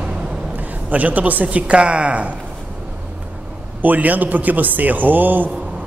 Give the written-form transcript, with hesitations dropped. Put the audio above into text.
Não adianta você ficar olhando porque você errou.